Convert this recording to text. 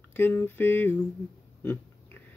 can feel.